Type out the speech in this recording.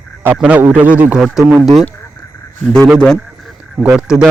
আপনারা ওইটা যদি গর্তের মধ্যে ঢেলে দেন, গর্তে দেওয়ার।